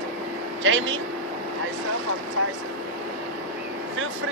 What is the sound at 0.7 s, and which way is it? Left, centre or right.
Speech, right.